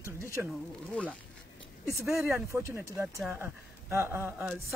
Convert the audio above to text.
Traditional ruler. It's very unfortunate that